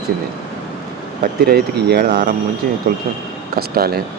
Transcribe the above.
పత్తి రైతుకు ఈ ఏడాది ఆరంభం నుంచి తొలుత కష్టాలే.